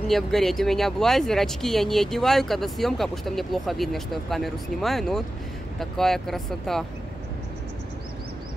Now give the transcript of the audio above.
Не обгореть. У меня блайзер, очки я не одеваю, когда съемка, потому что мне плохо видно, что я в камеру снимаю. Но вот такая красота.